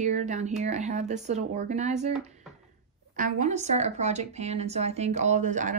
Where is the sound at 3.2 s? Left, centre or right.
Centre.